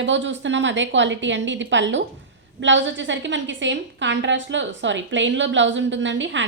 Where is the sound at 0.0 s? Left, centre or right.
Right.